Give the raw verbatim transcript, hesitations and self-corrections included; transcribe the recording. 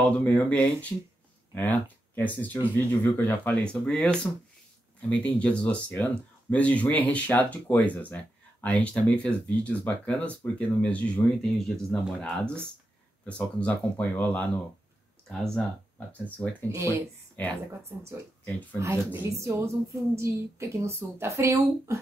Do meio ambiente, né? Quem assistiu os vídeos viu que eu já falei sobre isso. Também tem Dia dos Oceanos. O mês de junho é recheado de coisas, né? A gente também fez vídeos bacanas, porque no mês de junho tem o Dia dos Namorados. O pessoal que nos acompanhou lá no Casa quatrocentos e oito, que a gente foi. Isso, é, Casa quatrocentos e oito. Que a gente foi no Ai, que delicioso um fundi, porque aqui no sul tá frio.